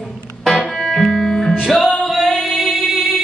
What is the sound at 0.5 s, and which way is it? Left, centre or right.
Music, centre.